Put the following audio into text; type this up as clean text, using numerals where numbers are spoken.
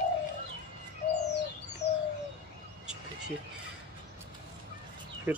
देखिए फिर।